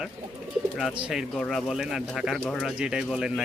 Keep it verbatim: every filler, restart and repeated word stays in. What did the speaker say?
রাজশাহীর গররা বলেন আর ঢাকার গররা যেটাই বলেন না।